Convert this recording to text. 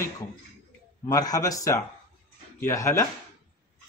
عليكم، مرحبا الساعة، يا هلا.